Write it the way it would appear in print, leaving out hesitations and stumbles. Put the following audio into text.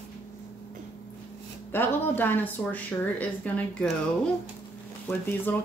That little dinosaur shirt is gonna go with these little